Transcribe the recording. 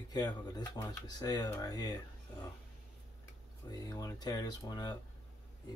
Be careful, because this one's for sale right here. So we didn't want to tear this one up.